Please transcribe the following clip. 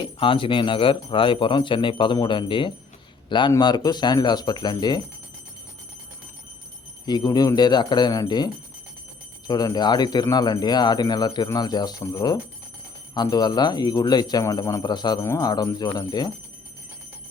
ఆంజనేయ నగర్, రాయపురం, చెన్నై 13 అండి. Land mark శాండ్లీ hospital అండి. ఈ గుడి ఉండేది అక్కడేనండి. చూడండి, ఆడి తిరునాళ్ళండి. ఆడి నెల తిరునాళ్ళు చేస్తుండ్రు. అందువల్ల ఈ గుడిలో ఇచ్చామండి మనం ప్రసాదము. ఆడ ఉంది చూడండి.